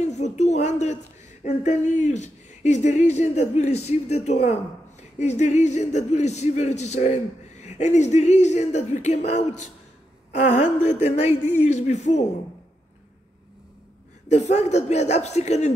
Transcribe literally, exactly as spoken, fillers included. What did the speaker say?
For two hundred ten years is the reason that we received the Torah, is the reason that we received Eretz Israel, and is the reason that we came out a hundred ninety years before. The fact that we had obstacle in